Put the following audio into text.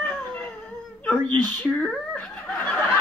Are you sure?